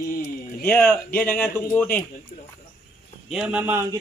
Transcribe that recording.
Dia jangan tunggu ni. Dia memang.